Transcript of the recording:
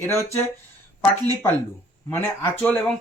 এটা হচ্ছে পাটলি পাল্লু, মানে আঁচল এবং